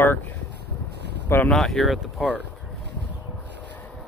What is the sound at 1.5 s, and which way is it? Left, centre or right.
Speech, centre.